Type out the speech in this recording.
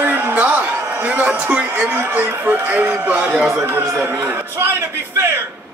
You're not. You're not doing anything for anybody. Yeah, I was like, what does that mean? I'm trying to be fair.